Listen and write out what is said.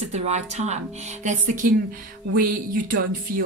At the right time. That's the king where you don't feel.